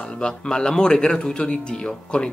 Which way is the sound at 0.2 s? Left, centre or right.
Centre.